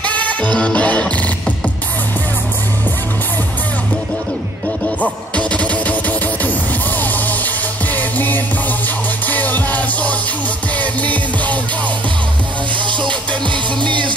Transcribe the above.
Dead men don't talk, tell lies or truth, dead men don't walk. So what that means for me is.